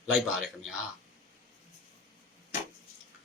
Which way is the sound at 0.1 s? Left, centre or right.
Centre.